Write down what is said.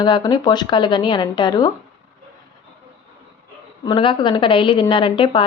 మునగాకుని పోషకాలు గని అని అంటారు. మునగాకు కనుక డైలీ తిన్నారంటే.